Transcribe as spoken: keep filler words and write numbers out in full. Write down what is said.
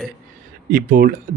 ഇപ്പോൾ.